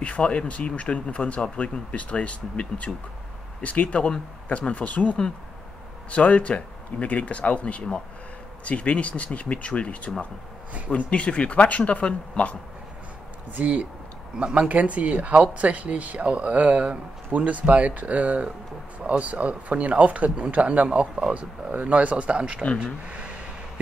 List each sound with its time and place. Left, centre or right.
0.0 s speech: left
3.6 s speech: left
14.3 s speech: right